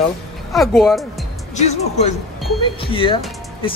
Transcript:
Agora, diz uma coisa, como é que é esse